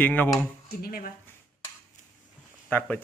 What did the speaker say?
เข็งครับผม กินยังไงวะ ตักไป